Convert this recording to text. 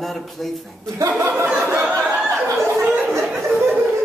Not a plaything.